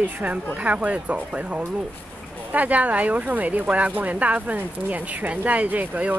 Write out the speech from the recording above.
一圈不太会走回头路。大家来优胜美地国家公园，大部分的景点全在这个优。